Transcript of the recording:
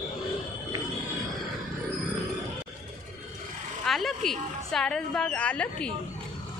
आलं की सारसबाग आलं की.